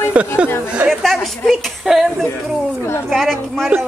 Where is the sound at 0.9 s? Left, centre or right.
Centre.